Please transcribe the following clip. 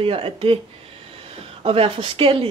At det at være forskellig.